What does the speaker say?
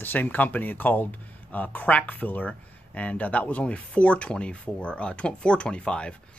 The same company called Crack Filler, and that was only $4.25.